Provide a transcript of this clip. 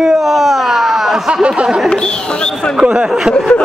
うわー、これ。